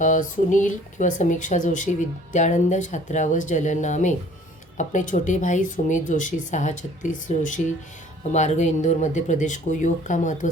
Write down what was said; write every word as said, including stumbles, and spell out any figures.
सुनील किंवा समीक्षा जोशी, विद्यानंद छात्रावास, जालना में अपने छोटे भाई सुमित जोशी, सहा छत्तीस जोशी मार्ग, इंदौर, मध्य प्रदेश को योग का महत्व.